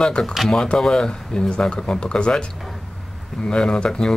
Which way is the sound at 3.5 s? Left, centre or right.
Left.